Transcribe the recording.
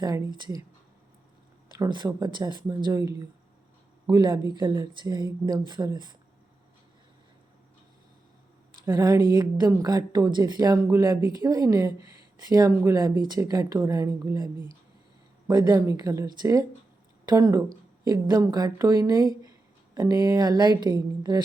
સાડી છે 350માં, જોઈ લ્યો. ગુલાબી કલર છે આ, એકદમ સરસ. રાણી એકદમ ઘાટો, જે શ્યામ ગુલાબી કહેવાય ને, શ્યામ ગુલાબી છે, ઘાટો રાણી ગુલાબી, બદામી કલર છે, ઠંડો એકદમ, ઘાટોય નહીં અને આ લાઇટેય નહીં.